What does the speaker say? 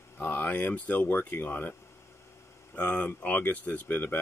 I am still working on it. August has been a bad